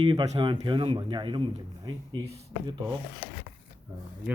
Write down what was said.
발생하는 변은 뭐냐 이런 문제입니다. 이것도.